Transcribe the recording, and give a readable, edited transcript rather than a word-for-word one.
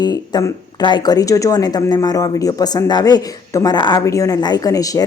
તમે ટ્રાય કરી જોજો અને તમને મારો આ વિડીયો પસંદ આવે તો મારા આ વિડીયોને લાઇક અને શેર.